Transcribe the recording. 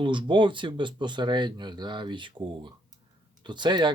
Службовців безпосередньо, для військових. То це.